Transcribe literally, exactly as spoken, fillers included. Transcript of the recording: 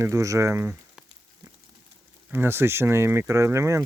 Дуже насичений мікроелемент.